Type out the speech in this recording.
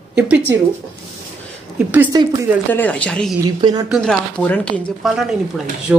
ఇప్పించిర్రు. ఇప్పిస్తే ఇప్పుడు ఇది వెళ్తలేదు. అయ్యో అరే ఇరిగిపోయినట్టుందిరా, పోరానికి ఏం చెప్పాలరా నేను ఇప్పుడు? అయ్యో.